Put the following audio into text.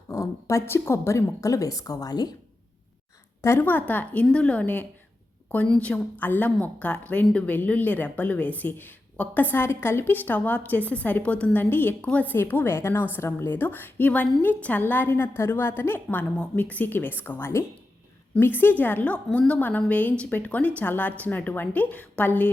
పచ్చి కొబ్బరి ముక్కలు వేసుకోవాలి. తరువాత ఇందులోనే కొంచెం అల్లం ముక్క, 2 వెల్లుల్లి రెబ్బలు వేసి ఒక్కసారి కలిపి స్టవ్ ఆఫ్ చేస్తే సరిపోతుందండి. ఎక్కువసేపు వేగనవసరం లేదు. ఇవన్నీ చల్లారిన తరువాతనే మనము మిక్సీకి వేసుకోవాలి. మిక్సీ జార్లో ముందు మనం వేయించి పెట్టుకొని చల్లార్చినటువంటి పల్లి.